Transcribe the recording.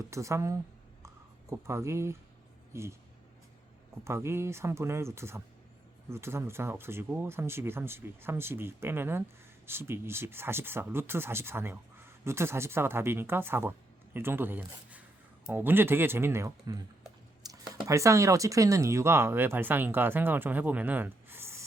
루트 3 곱하기 2 곱하기 3분의 루트 3, 루트 3 루트 3 없어지고 32 32 32 빼면은 12 20 44, 루트 44네요. 루트 44가 답이니까 4번. 이 정도 되겠네. 문제 되게 재밌네요. 발상이라고 찍혀있는 이유가 왜 발상인가 생각을 좀 해보면은.